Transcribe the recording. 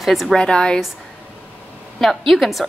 His red eyes. Now, you can sort